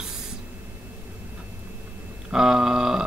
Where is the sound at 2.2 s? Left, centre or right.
Centre.